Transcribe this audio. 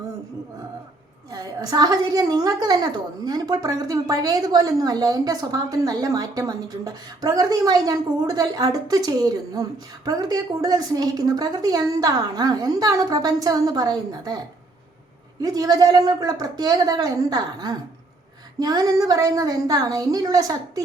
സാഹചര്യം നിങ്ങൾക്ക് തന്നെ തോന്നും. ഞാനിപ്പോൾ പ്രകൃതി പഴയതുപോലൊന്നുമല്ല, എന്റെ സ്വഭാവത്തിന് നല്ല മാറ്റം വന്നിട്ടുണ്ട്. പ്രകൃതിയുമായി ഞാൻ കൂടുതൽ അടുത്ത് ചേരുന്നു, പ്രകൃതിയെ കൂടുതൽ സ്നേഹിക്കുന്നു. പ്രകൃതി എന്താണ്, എന്താണ് പ്രപഞ്ചം എന്ന് പറയുന്നത്, ഈ ജീവജാലങ്ങൾക്കുള്ള പ്രത്യേകതകൾ എന്താണ്, ഞാനെന്ന് പറയുന്നത് എന്താണ്, എന്നിലുള്ള ശക്തി.